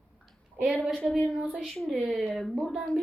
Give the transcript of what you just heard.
Eğer başka bir yerin olsa şimdi buradan bir